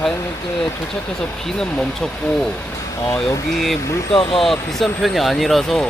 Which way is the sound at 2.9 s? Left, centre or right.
Left.